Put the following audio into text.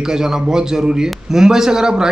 लेकर जाना बहुत ज़रूरी है। मुंबई से अगर आप